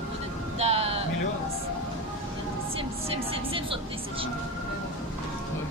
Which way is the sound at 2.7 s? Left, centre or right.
Centre.